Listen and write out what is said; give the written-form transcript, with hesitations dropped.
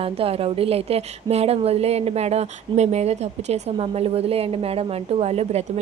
దాంతో ఆ రౌడీలు అయితే మేడం వదిలేయండి మేడం, మేము ఏదో తప్పు చేసాం, మమ్మల్ని వదిలేయండి మేడం అంటూ వాళ్ళు.